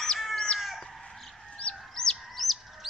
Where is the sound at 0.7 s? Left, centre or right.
Centre.